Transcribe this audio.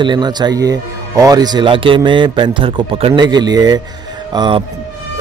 लेना चाहिए और इस इलाके में पैंथर को पकड़ने के लिए।